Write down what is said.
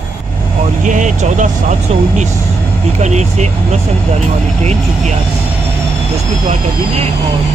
और यह है 14719 बीकानेर से अमृतसर जाने वाली ट्रेन, चूँकि आज बृहस्पतिवार का दिन है और।